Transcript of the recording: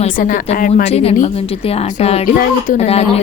Add ಮಾಡಿದ್ದೀನಿ. ಮಗನ ಜೊತೆ ಆಟ ಆಡಿ ಇದಾಗಿತ್ತು ನನ್ನ.